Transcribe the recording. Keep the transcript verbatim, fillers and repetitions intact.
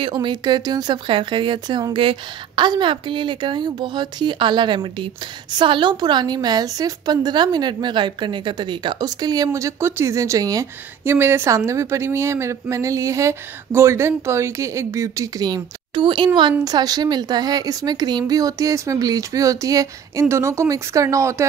उम्मीद करती हूँ सब खैर खैरियत से होंगे। आज मैं आपके लिए लेकर आई हूँ बहुत ही आला रेमेडी, सालों पुरानी मैल सिर्फ पंद्रह मिनट में गायब करने का तरीका। उसके लिए मुझे कुछ चीज़ें चाहिए, ये मेरे सामने भी पड़ी हुई हैं। मेरे मैंने ली है गोल्डन पर्ल की एक beauty cream, two in one sachet मिलता है। इसमें क्रीम भी होती है, इसमें ब्लीच भी होती है। इन दोनों को मिक्स करना होता है।